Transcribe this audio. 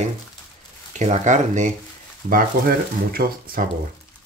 Que la carne va a coger mucho sabor.